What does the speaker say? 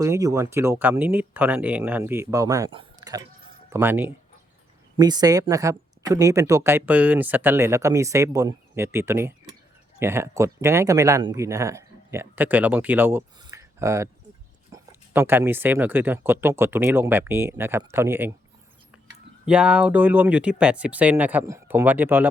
ปืนอยู่ประมาณกิโลกรัมนิดๆเท่านั้นเองนะพี่เบามากครับ ประมาณนี้ มี safe นะครับ ชุดนี้เป็นตัวไกปืนสแตนเลสแล้วก็มี safe บนเนี่ยติดตัวนี้ เนี่ยฮะกดยังไงก็ไม่ลั่นพี่นะฮะเนี่ยถ้าเกิดเราบางทีเรา ต้องการมี safe หน่อยคือต้องกดตัวนี้ลงแบบนี้นะครับ เท่านี้เอง ยาวโดยรวมอยู่ที่ 80 เซนนะครับ ผมวัดเรียบร้อยแล้ว